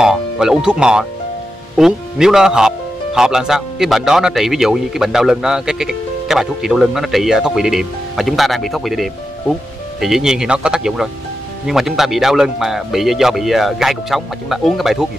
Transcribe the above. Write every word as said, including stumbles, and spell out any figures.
Gọi là uống thuốc mò. Uống nếu nó hợp, hợp là sao? Cái bệnh đó nó trị, ví dụ như cái bệnh đau lưng nó, cái cái cái, cái bài thuốc trị đau lưng nó, nó trị thoát vị đĩa đệm, mà chúng ta đang bị thoát vị đĩa đệm uống thì dĩ nhiên thì nó có tác dụng rồi. Nhưng mà chúng ta bị đau lưng mà bị do bị gai cột sống mà chúng ta uống cái bài thuốc gì.